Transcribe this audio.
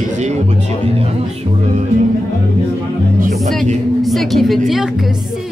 Retiré, hein, sur papier. Ce qui veut dire que si